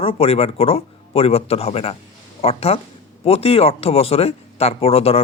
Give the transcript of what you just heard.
পরিমাণ কোনো পরিবর্তন হবে না। অর্থাৎ প্রতি অর্থ বছরে তার প্রণোদনার।